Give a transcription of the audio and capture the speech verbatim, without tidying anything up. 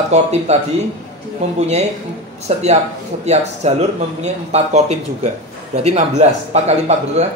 Kortim tadi mempunyai setiap setiap jalur mempunyai empat kortim juga. Berarti enam belas, empat kali empat betul ya?